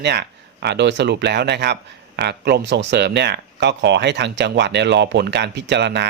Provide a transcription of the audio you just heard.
เนี่ยโดยสรุปแล้วนะครับ กรมส่งเสริมเนี่ยก็ขอให้ทางจังหวัดเนี่ยรอผลการพิจารณา